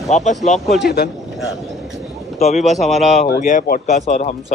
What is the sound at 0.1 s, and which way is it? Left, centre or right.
A man's voice, centre.